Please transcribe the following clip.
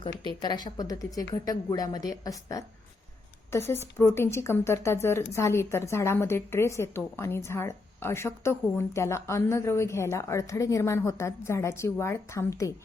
करते. तर अशा पद्धतीचे घटक गुळामध्ये असतात. तसेच प्रोटीनची कमतरता जर झाली तर झाडामध्ये ट्रेस येतो आणि झाड अशक्त होऊन त्याला अन्नद्रव्य घ्यायला अडथळे निर्माण होतात, झाडाची वाढ थांबते.